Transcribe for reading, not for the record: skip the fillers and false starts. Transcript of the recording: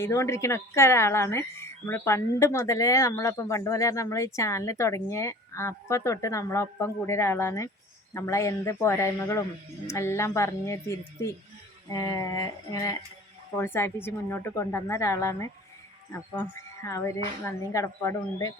ചെയ്തുകൊണ്ടിരിക്കണ ഒക്കെ ഒരാളാണ്. നമ്മൾ പണ്ട് മുതലേ നമ്മളൊപ്പം, പണ്ട് മുതലേ നമ്മൾ ഈ ചാനൽ തുടങ്ങിയ അപ്പം തൊട്ട് നമ്മളൊപ്പം കൂടിയ ഒരാളാണ്. നമ്മളെ എന്ത് പോരായ്മകളും എല്ലാം പറഞ്ഞ് തിരുത്തി ഇങ്ങനെ പ്രോത്സാഹിപ്പിച്ച് മുന്നോട്ട് കൊണ്ടുവന്ന ഒരാളാണ്. അപ്പോൾ അവർ നന്ദിയും കടപ്പാടുണ്ട്.